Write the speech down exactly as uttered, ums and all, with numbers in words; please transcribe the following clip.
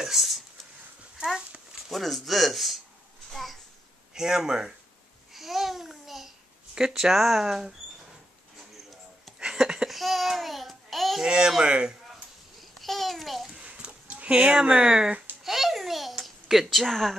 This. Huh? What is this? Hammer. Hammer. Good job. Hammer. Hammer. Hammer. Hammer. Hammer. Good job.